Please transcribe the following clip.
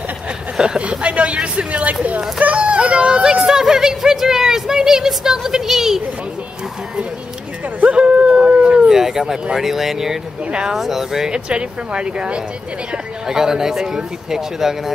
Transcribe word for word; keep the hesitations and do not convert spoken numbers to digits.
I know, you're just sitting there like, I know, I was like, stop having printer errors. My name is spelled with an E. Woohoo! Yeah, I got my party lanyard. You know, celebrate. It's ready for Mardi Gras. Yeah. I got a nice goofy picture that I'm gonna have.